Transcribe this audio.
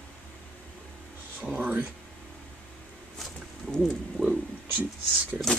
Sorry. Ooh, whoa, jeez, scared the